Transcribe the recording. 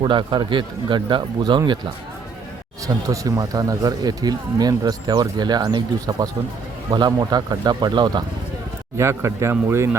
पुढाकार घेत गड्डा बुजवून घेतला. संतोषी माता नगर येथील मेन रस्त्यावर गेल्या अनेक दिवसापासून भला मोठा खड्डा पडला होता. या खड्ड्यामुळे.